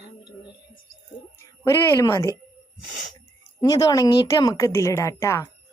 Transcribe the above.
ഒരു കയ്യിൽ മതി. ഇനി ഇത് ഉണങ്ങിയിട്ട് നമുക്ക് ഇതിലിടാട്ടാ.